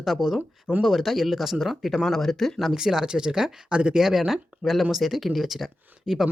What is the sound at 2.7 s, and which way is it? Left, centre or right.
Speech, centre.